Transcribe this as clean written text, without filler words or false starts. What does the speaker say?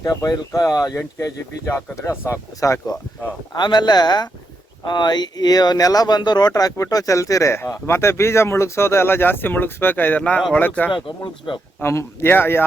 ಬೈಲ್ಕ 8 KG ಬೀಜ ಹಾಕಿದ್ರೆ ಸಾಕು. ಸಾಕು. ಆಮೇಲೆ ಈ ನೆಲ ಬಂದು ರೋಟ್ರ್ ಹಾಕ್ಬಿಟ್ಟು ಚೆಲ್ತೀರಿ. ಮತ್ತೆ ಬೀಜ ಮುಳುಗ್ಸೋದು ಎಲ್ಲ ಜಾಸ್ತಿ ಮುಳುಗಿಸ್ಬೇಕಾ ಇದನ್ನ ಒಳಕ್ಕ? ಮುಳುಗಿಸ್ಬೇಕು, ಮುಳುಗಿಸ್ಬೇಕು.